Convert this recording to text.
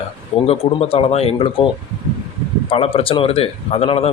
உங்கள் குடும்பத்தால் தான் எங்களுக்கும் பல பிரச்சனை வருது, அதனால தான்.